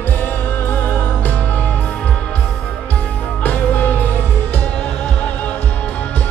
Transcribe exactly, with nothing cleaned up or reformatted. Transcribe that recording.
There. I will be there.